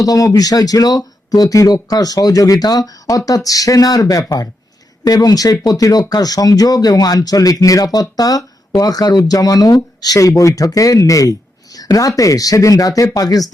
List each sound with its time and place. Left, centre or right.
0.0 s speech: left